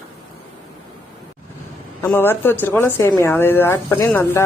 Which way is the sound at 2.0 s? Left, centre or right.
Centre.